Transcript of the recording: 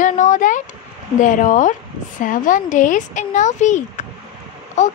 You know that there are 7 days in a week.